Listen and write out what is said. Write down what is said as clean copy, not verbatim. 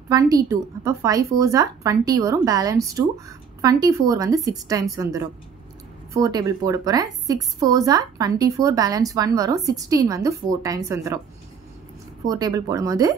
22. அப்போ 5 4s are 20 வரும், balance 2. 24 வந்து 6 டைம்ஸ் வந்துடும். 4 டேபிள் போட போகிறேன். 6 4s are 24, balance 1 வரும். 16 வந்து 4 டைம்ஸ் வந்துடும். 4 டேபிள் போடும்போது.